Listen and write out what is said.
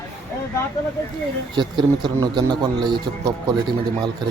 शेतकरी मित्रांनो, ज्यांना कोणाला याच्या टॉप क्वालिटीमध्ये माल खरेदी.